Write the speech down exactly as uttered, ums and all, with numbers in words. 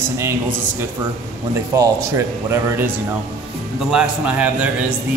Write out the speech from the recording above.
And angles. It's good for when they fall, trip, whatever it is, you know. And the last one I have there is the